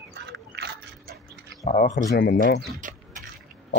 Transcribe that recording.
خرجنا منها.